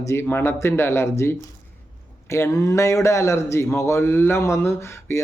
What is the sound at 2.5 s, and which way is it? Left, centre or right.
Speech, left.